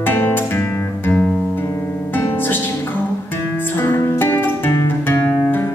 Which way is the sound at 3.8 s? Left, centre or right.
Left.